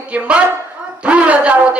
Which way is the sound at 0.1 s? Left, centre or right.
Centre.